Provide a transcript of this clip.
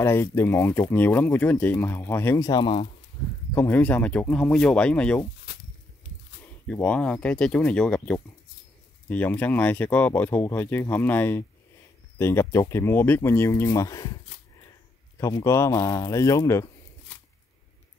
Ở đây đường mòn chuột nhiều lắm cô chú anh chị, mà họ hiểu sao mà không hiểu sao mà chuột nó không có vô bẫy mà vô. Vô bỏ cái trái chuối này vô gặp chuột. Hy vọng sáng mai sẽ có bội thu thôi, chứ hôm nay tiền gặp chuột thì mua biết bao nhiêu nhưng mà không có mà lấy vốn được.